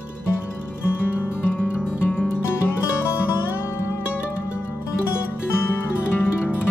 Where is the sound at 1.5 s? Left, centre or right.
Left.